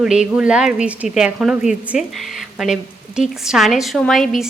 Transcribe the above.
Regular বৃষ্টিতে এখনও ভিজছে, মানে ঠিক স্নানের সময়।